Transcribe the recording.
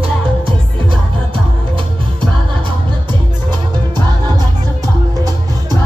That Desi Radha body, Radha on the dance floor, Radha likes to party.